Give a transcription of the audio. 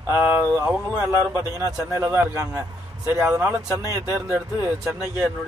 அவங்களும் எல்லாரும் பார்த்தீங்கன்னா சென்னையில் தான் இருக்காங்க. சரி, அதனால சென்னையை தேர்ந்தெடுத்து சென்னைக்கு என்னுடைய